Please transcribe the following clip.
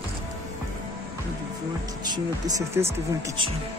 Eu vi uma quitina, eu tenho certeza que eu vi uma quitina.